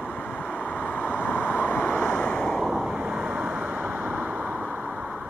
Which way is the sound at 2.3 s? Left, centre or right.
Centre.